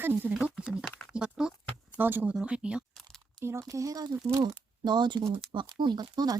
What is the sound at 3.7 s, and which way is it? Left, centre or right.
Speech, right.